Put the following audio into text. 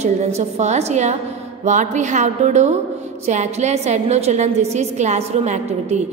Children, so first here what we have to do? So actually I said no children, this is classroom activity.